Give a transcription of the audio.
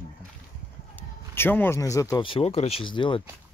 Что можно из этого всего, короче, сделать?